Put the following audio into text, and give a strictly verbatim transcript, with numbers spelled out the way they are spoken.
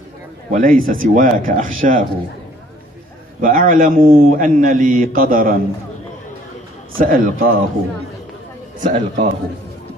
وليس سواك أخشاه، وأعلم أن لي قدرا سألقاه سألقاه.